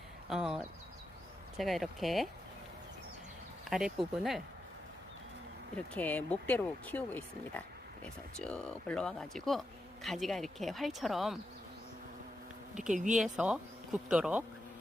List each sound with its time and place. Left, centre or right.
0.3 s speech: centre
3.7 s speech: centre
5.7 s speech: centre
12.9 s speech: right
13.1 s speech: centre